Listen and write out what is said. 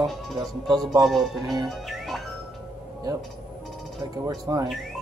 We got some Puzzle Bobble up in here. Yep, looks like it works fine.